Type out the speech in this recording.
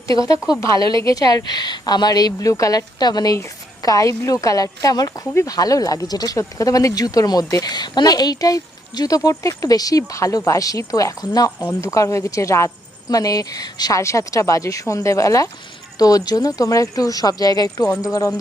সত্যি কথা খুব ভালো লেগেছে। আর আমার এই ব্লু কালারটা, মানে এই স্কাই ব্লু কালারটা আমার খুবই ভালো লাগে, যেটা সত্যি কথা, মানে জুতোর মধ্যে, মানে এইটাই জুতো পরতে একটু বেশি ভালোবাসি। তো এখন না অন্ধকার হয়ে গেছে, রাত মানে 7:30 বাজে সন্ধেবেলা, তো ওর জন্য তোমরা একটু সব জায়গায় একটু অন্ধকার।